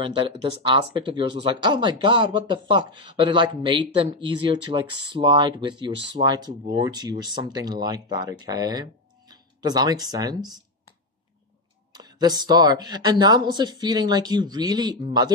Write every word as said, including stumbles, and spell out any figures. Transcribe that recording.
And that this aspect of yours was like, oh my God, what the fuck? But it like made them easier to like slide with you or slide towards you or something like that, okay? Does that make sense? The Star. And now I'm also feeling like you really mother.